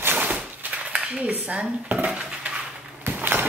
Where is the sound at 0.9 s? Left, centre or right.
Right.